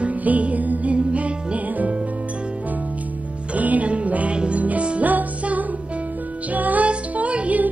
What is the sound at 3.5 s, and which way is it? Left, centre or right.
Music, right.